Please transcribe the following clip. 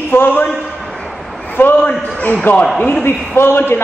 Fervent, fervent in God. We need to be fervent in